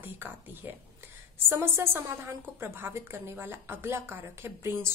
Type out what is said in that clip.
अधिक आती है। समस्या समाधान को प्रभावित करने वाला अगला कारक है ब्रेन।